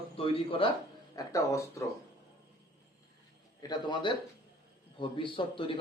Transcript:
তৈরি করার একটা অস্ত্র। এটা তোমাদের ভবিষ্যৎ তৈরি।